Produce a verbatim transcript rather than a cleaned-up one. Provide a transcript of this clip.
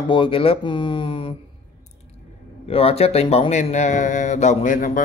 Bôi cái lớp cái hóa chất đánh bóng lên đồng lên.